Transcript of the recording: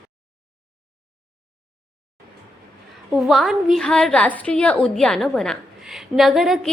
Von Vihar ರಾಷ್ಟ್ರೀಯ ಉದ್ಯಾನವನ. ನಗರಕ್ಕೆ.